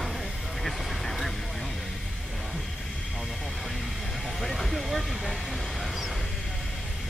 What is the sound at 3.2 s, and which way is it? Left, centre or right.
Vehicle, centre.